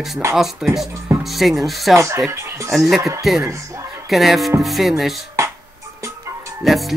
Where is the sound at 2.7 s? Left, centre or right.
Centre.